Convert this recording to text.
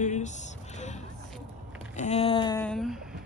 And